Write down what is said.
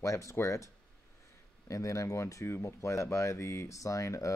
Well, I have to square it. And then I'm going to multiply that by the sine